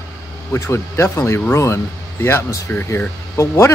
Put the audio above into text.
which would definitely ruin the atmosphere here. But what